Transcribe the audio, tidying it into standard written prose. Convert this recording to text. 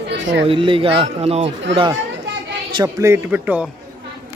So ಇಲ್ಲಿಗ ನಾನು ಕೂಡ ಚಪ್ಪಲಿ ಇಟ್ಬಿಟ್ಟು.